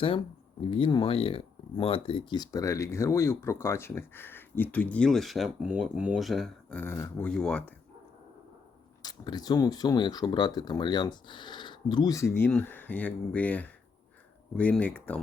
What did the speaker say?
Він має мати якийсь перелік героїв прокачаних, і тоді лише може воювати. При цьому всьому, якщо брати там альянс друзів, він якби виник там.